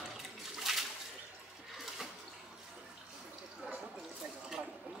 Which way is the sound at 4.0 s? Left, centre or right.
Centre.